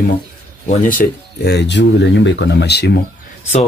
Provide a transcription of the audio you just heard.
Uonyeshe juu vile nyumba iko na mashimo. So.